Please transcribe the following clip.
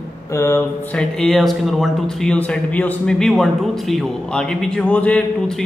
Set ए है उसके अंदर 1 2 3 और सेट बी है उसमें भी 1 2 3 हो, आगे पीछे हो जाए 2 3।